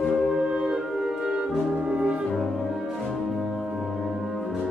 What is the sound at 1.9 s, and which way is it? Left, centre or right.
French horn, right.